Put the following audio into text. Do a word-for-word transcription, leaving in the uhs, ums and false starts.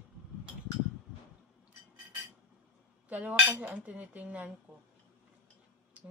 Dalawa kasi ang tinitingnan ko.